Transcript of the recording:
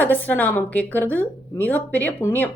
சகஸ்ரநாமம் கேட்கறது மிகப்பெரிய புண்ணியம்.